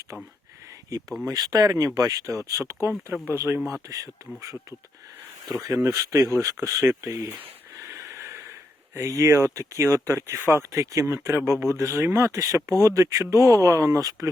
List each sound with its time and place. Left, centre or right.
1.3 s speech: right
3.7 s speech: right
7.9 s a sound: right
9.0 s speech: right